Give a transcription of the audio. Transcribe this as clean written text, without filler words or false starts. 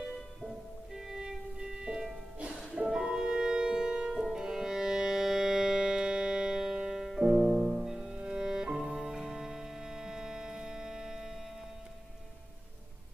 (no speech)